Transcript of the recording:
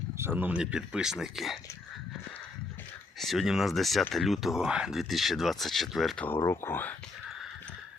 Шановні підписники, сьогодні в нас 10 лютого 2024 року.